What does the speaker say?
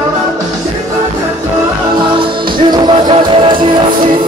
E numa cadeira de assim.